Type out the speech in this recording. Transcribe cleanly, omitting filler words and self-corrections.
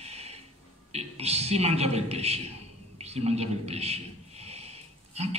Si mangiava il pesce, si mangiava il pesce. Anche